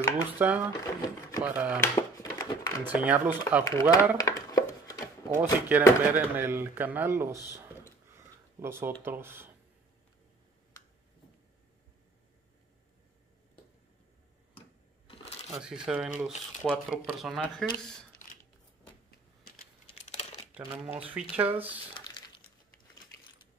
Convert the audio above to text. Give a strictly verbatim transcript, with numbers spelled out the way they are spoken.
Les gusta para enseñarlos a jugar o si quieren ver en el canal los, los otros. Así se ven los cuatro personajes. Tenemos fichas.